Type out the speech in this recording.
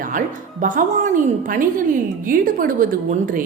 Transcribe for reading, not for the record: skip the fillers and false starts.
பகவானின் பணிகளில் ஈடுபடுவது ஒன்றே.